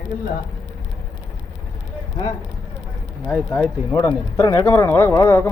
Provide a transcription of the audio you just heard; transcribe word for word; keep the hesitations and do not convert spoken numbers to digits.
ಇಲ್ಲ. ಹಾಂ. ಆಯ್ತು ಆಯ್ತು, ಈಗ ನೋಡೋಣ. ಈಗ ತರ ಹೇಳ್ಕೊಂಬರೋಣ, ಒಳಗೆ ಒಳಗೆ.